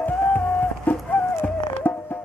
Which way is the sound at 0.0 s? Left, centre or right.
Left.